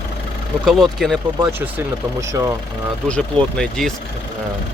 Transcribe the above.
Ну, колодки не побачу сильно, тому що дуже плотний диск.